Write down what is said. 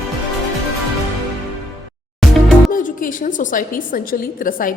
Education society संचलित रसायन.